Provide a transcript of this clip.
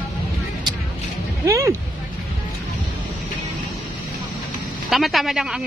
Tama-tama lang ang